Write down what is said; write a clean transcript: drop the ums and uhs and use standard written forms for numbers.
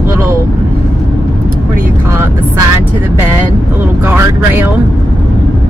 Little, what do you call it, the side to the bed, the little guardrail.